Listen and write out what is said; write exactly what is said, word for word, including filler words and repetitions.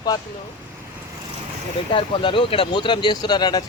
పాత్రలు ఇక్కడ పెట్టారు కొందరు. ఇక్కడ మూత్రం చేస్తున్నారట.